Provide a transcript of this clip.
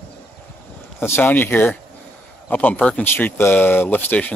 That sound you hear up on Perkins Street, the lift station.